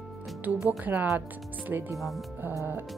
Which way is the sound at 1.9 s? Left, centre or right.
Centre.